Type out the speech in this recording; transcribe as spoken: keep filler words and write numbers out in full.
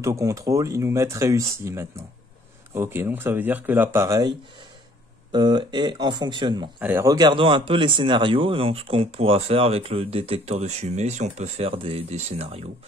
Autocontrôle, ils nous mettent réussi maintenant. Ok, donc ça veut dire que l'appareil euh, est en fonctionnement. Allez, regardons un peu les scénarios, donc ce qu'on pourra faire avec le détecteur de fumée, si on peut faire des, des scénarios.